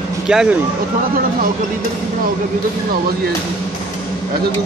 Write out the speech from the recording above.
क्या करूँ? और थोड़ा थोड़ा बनाओ, कभी इधर की बनाओ, कभी उधर की बनाओ, बस ये ऐसे तो।